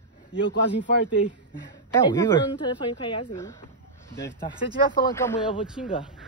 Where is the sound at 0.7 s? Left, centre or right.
Left.